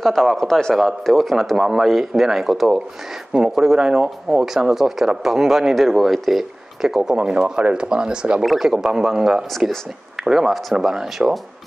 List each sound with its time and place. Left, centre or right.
0.0 s speech: centre
1.6 s speech: centre
3.3 s speech: centre
8.4 s speech: centre